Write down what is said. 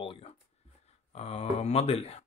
Модель.